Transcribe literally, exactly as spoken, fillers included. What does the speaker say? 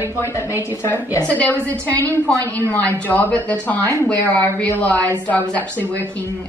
Point that made you turn? Yeah. So there was a turning point in my job at the time where I realised I was actually working